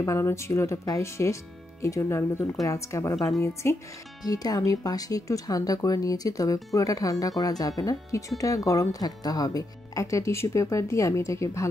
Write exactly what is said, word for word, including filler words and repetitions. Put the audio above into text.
বানানো ছিল, এটা প্রায় শেষ, এই জন্য আমি নতুন করে আজকে আবার বানিয়েছি। ঘিটা আমি পাশে একটু ঠান্ডা করে নিয়েছি, তবে পুরোটা ঠান্ডা করা যাবে না, কিছুটা গরম থাকতে হবে। একটা টিস্যু পেপার দিয়ে আমি এটাকে ভালো।